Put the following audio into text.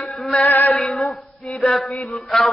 جئنا لنفسد في الأرض.